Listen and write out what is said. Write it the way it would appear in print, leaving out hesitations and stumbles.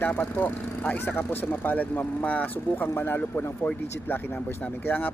Dapat po, isa ka po sa mapalad masubukang manalo po ng 4-digit lucky numbers namin. Kaya nga